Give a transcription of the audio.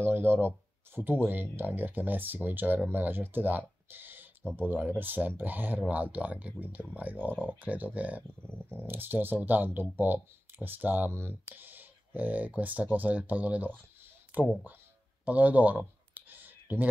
Palloni d'Oro futuri, anche perché Messi comincia ad avere ormai una certa età, non può durare per sempre, e Ronaldo anche, quindi ormai loro credo che stiano salutando un po' questa cosa del pallone d'oro. Comunque, pallone d'oro.